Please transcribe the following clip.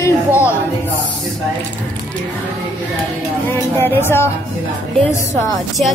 Balls. And there is this judge.